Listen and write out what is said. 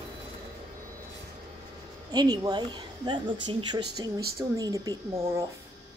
Anyway, that looks interesting. We still need a bit more off.